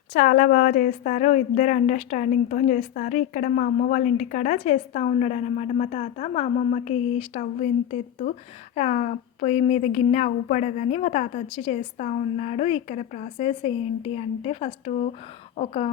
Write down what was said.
చాలా బాగా చేస్తారు. ఇద్దరు అండర్స్టాండింగ్తో చేస్తారు. ఇక్కడ మా అమ్మ వాళ్ళ ఇంటికాడ చేస్తూ ఉన్నాడు అనమాట మా తాత. మా అమ్మమ్మకి స్టవ్ ఎంత ఎత్తు, పొయ్యి మీద గిన్నె అవుపడదని మా తాత వచ్చి చేస్తూ ఉన్నాడు. ఇక్కడ ప్రాసెస్ ఏంటి అంటే ఫస్ట్ ఒక.